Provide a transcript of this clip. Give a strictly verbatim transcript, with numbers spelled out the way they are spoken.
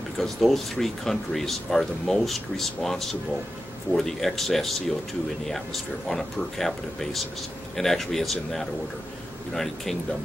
Because those three countries are the most responsible for the excess C O two in the atmosphere on a per capita basis. And actually it's in that order: United Kingdom,